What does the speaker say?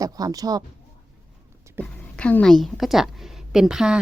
แต่ความชอบ ข้างในก็จะเป็นผ้า